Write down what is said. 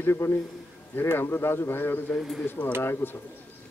अहिले पनि धेरै हाम्रो दाजुभाइहरू चाहिँ विदेशमा हराएको छ।